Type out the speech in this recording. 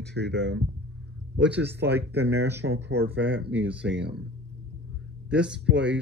To them, which is like the National Corvette Museum. This place.